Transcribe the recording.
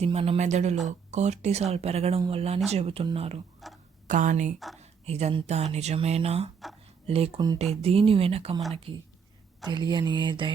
మన మెదడులో కార్టిసాల్ పెరగడం వల్ల అని చెబుతున్నారు. కానీ ఇదంతా నిజమేనా, లేకుంటే దీని వెనక మనకి తెలియని ఏదైనా?